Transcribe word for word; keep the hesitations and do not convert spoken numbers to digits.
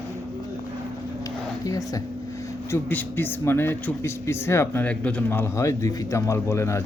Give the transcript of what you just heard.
ঠিক আছে। চব্বিশ পিস মানে চব্বিশ পিসে আপনার এক ডজন মাল হয়, দুই ফিতা মাল বলেন আর।